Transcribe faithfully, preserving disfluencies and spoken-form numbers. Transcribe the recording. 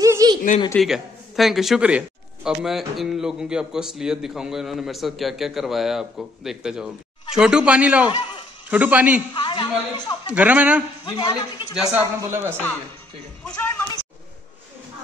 जी। नहीं नहीं ठीक है, thank you, शुक्रिया। अब मैं इन लोगों की आपको असलियत दिखाऊंगा, इन्होंने मेरे साथ क्या क्या करवाया, आपको देखते जाओगे। छोटू पानी लाओ, छोटू पानी। जी मालिक। गर्म है ना? जी मालिक, जैसा आपने बोला वैसा ही है, ठीक है।